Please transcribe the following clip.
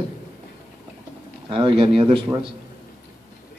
Tyler, you got any others for us?